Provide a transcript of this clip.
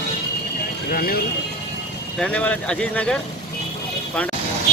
रहने वाला अजीज नगर।